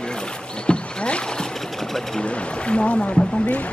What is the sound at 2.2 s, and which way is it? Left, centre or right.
Rowboat, left.